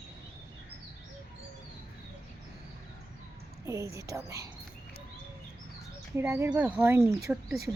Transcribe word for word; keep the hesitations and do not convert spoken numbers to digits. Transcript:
এই যে টবে, এর আগের বার হয়নি, ছোট্ট ছিল।